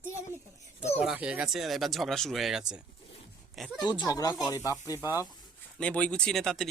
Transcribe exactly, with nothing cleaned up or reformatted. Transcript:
পড়া হয়ে গেছে, আর এবার ঝগড়া শুরু হয়ে গেছে। এত ঝগড়া করে, বাপরে বাপ। নে বই গুছিয়ে নে তাড়াতাড়ি।